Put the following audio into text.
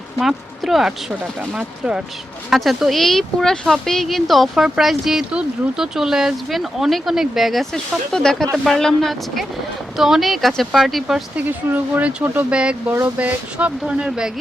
মাত্র 800 টাকা, মাত্র 800। আচ্ছা, তো এই পুরো শপেই কিন্তু অফার প্রাইস, যেহেতু দ্রুত চলে আসবেন। অনেক অনেক ব্যাগ আছে, সব তো দেখাতে পারলাম না আজকে। তো অনেক আছে, পার্টি পার্স থেকে শুরু করে ছোট ব্যাগ, বড় ব্যাগ, সব ধরনের ব্যাগই।